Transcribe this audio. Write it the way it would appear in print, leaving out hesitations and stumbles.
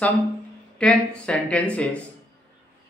Some 10 sentences.